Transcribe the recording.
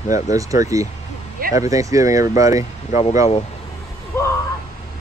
Yep, there's a turkey. Yep. Happy Thanksgiving, everybody. Gobble, gobble.